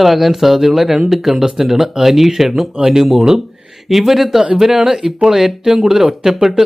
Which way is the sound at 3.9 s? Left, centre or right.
Centre.